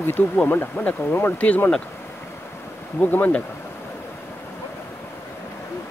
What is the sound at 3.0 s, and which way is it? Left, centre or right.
Speech, left.